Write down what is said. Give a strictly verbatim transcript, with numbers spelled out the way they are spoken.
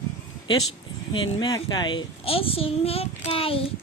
H hen แม่ไก่ H hen แม่ไก่